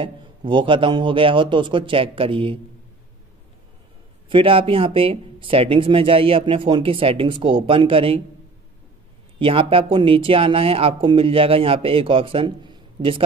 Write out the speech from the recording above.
वो ख़त्म हो गया हो तो उसको चेक करिए। फिर आप यहाँ पे सेटिंग्स में जाइए, अपने फ़ोन की सेटिंग्स को ओपन करें। यहाँ पे आपको नीचे आना है, आपको मिल जाएगा यहाँ पे एक ऑप्शन जिसका